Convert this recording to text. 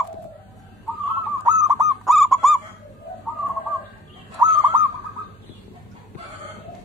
(no speech)